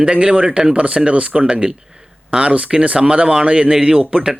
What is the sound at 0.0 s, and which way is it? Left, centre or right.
Speech, right.